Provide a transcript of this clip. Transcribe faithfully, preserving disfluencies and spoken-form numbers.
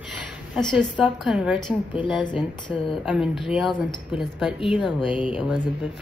I should stop converting pulas into, I mean, reals into pulas, but either way, it was a bit.